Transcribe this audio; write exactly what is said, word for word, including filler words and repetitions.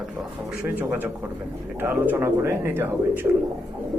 অবশ্যই যোগাযোগ করবেন, এটা আলোচনা করে নিতে হবে ইনশাল্লাহ।